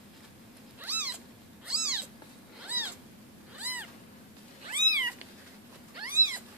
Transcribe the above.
(no speech)